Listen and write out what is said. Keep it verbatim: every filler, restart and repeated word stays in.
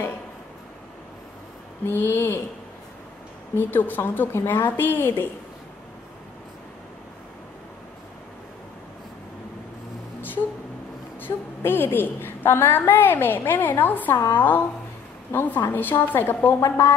นี่ มีจุกสองจุกเห็นไหมคะ ตี้ติ ชุบ ชุบ ตี้ติต่อมาแม่แม่แม่แม่น้องสาว น้องสาวเนี่ยชอบใส่กระโปรงบานๆ